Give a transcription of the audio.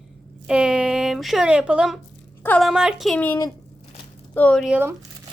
Şöyle yapalım. Kalamar kemiğini doğrayalım.